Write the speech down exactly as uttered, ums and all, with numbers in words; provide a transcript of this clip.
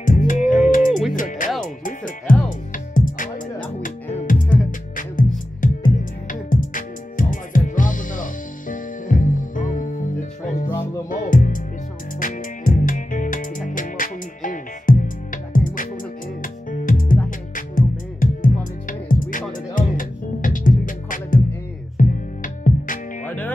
We took L's. We took L's. We took L's. I like that. But now we M's. M's. M's. I don't like that drop enough. From the trench. Supposed to drop a little more. Bitch, I'm from the ends. Bitch, I came up from them ends. Bitch, I came up from them ends. Bitch, I can't in no bands. You call it trends. We call it the ends. Bitch, we gon' call it them ends. Right there.